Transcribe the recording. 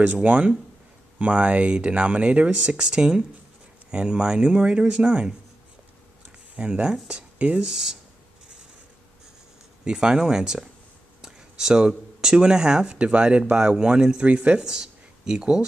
Is 1, my denominator is 16, and my numerator is 9. And that is the final answer. So 2.5 divided by 1 3/5 equals